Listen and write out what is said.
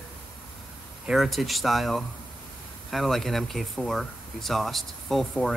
Heritage style, kind of like an MK4 exhaust, full 4